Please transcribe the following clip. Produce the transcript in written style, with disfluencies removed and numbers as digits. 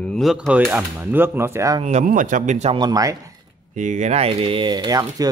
Nước hơi ẩm ở nước nó sẽ ngấm ở trong bên trong con máy. Thì cái này thì em chưa.